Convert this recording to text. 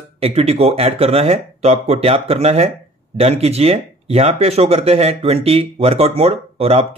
Activity को add करना है तो आपको टैप करना है, डन कीजिए। यहाँ पे शो करते हैं 20 वर्कआउट मोड और आप।